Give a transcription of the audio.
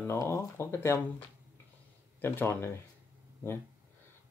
Nó có cái tem tròn này nhé.